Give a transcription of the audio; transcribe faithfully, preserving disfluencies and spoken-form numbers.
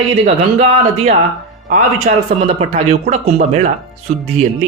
ಇದೀಗ ಗಂಗಾ ನದಿಯ ಆ ವಿಚಾರಕ್ಕೆ ಸಂಬಂಧಪಟ್ಟ ಹಾಗೆಯೂ ಕೂಡ ಕುಂಭಮೇಳ ಸುದ್ದಿಯಲ್ಲಿ.